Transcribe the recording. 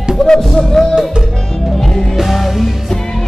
On a chanté. Réalité.